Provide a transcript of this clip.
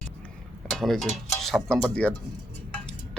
এখন এই যে 7 নাম্বার দিয়ে।